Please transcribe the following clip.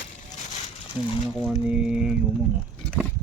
Yan, nakuha ni Umang oh.